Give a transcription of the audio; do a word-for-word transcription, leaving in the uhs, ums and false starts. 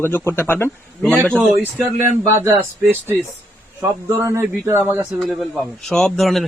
যোগাযোগ করতে পারবেন রোমান ভাইয়ের সাথে। মিয়াকো, স্কটল্যান্ড, বাজাজ, প্রেস্টিজ, সব ধরনের বিটার আমার কাছে অ্যাভেলেবেল পাবেন। সব ধরনের।